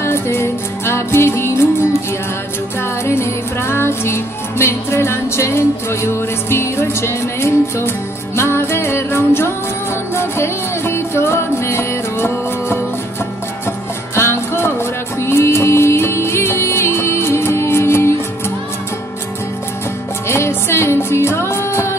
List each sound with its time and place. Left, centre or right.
0.0 s music: left
3.1 s music: left
14.1 s music: left
20.2 s music: left